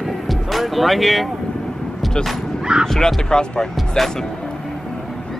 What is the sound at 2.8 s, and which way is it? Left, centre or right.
Speech, centre.